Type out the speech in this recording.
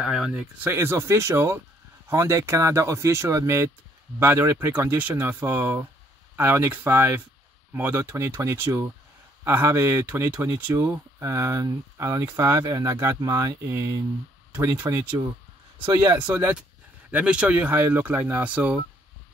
Ioniq. So it's official. Hyundai Canada official made battery preconditioner for Ioniq 5 model 2022. I have a 2022 Ioniq 5 and I got mine in 2022. So yeah, so let me show you how it look like now. So